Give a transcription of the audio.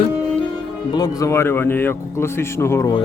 Блок заварювання, як у класичного.